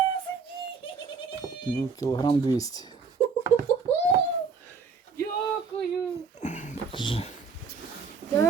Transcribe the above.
Ну, кілограм 200. Дякую. Покажи.